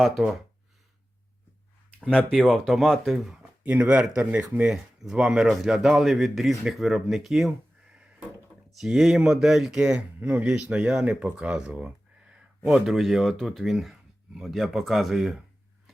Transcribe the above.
Багато напівавтоматів інверторних ми з вами розглядали від різних виробників. Цієї модельки, ну, лично я не показував. От, друзі, отут він, от я показую.